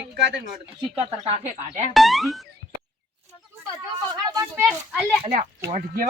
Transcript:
સિક્કા તાર કાકે કાઢ્યા. તું બધો બગાડ બંધ મેલ. અલે. અલ્યા ઓઢ.